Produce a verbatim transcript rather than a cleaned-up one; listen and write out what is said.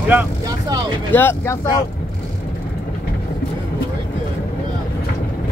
Yeah. Gas out. Yeah, gas out. Right there. Yeah.